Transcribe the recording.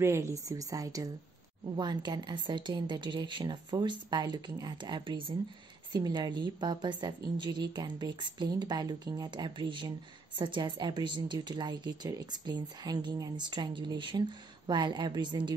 Rarely suicidal. One can ascertain the direction of force by looking at abrasion. Similarly, purpose of injury can be explained by looking at abrasion, such as abrasion due to ligature explains hanging and strangulation, while abrasion due